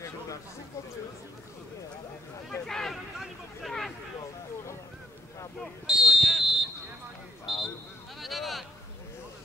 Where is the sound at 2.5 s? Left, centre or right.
Centre.